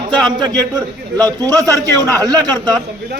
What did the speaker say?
आमच्या गेटवर चोरासारखे येऊन हल्ला करतात.